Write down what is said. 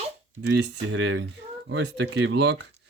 200 гривень. Ось такий блок.